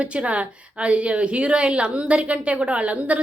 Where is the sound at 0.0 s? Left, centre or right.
Right.